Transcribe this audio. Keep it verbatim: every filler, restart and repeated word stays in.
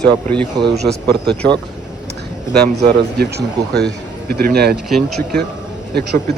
Все, приїхали вже Спартачок. Йдемо зараз дівчинку, хай підрівняють кінчики, якщо.